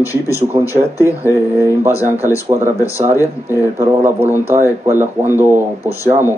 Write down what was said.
Principi, su concetti, in base anche alle squadre avversarie, però la volontà è quella, quando possiamo.